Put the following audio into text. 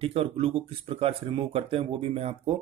ठीक है। और ग्लू को किस प्रकार से रिमूव करते हैं वो भी मैं आपको।